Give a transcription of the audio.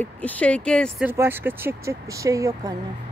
Şey gezdir, başka çekecek bir şey yok anne.